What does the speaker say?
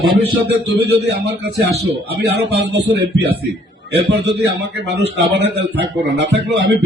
ভবিষ্যতে তুমি যদি আমার কাছে আসো, আমি আরো 5 বছর এমপি আছি, এরপর যদি আমাকে মানুষ না বানায় তাহলে থাকবো না, না থাকলেও আমি।